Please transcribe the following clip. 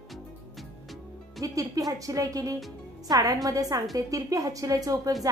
जी तिरपी हातशिलाई केली साड्यांमध्ये सांगते, तिरपी हातशिलाईचा उपयोग.